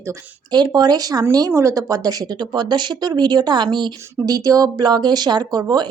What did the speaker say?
এরপরে সামনেই মূলত পদ্মা সেতু। তো পদ্মা সেতুর ভিডিওটা আমি দ্বিতীয় ব্লগে শেয়ার করব।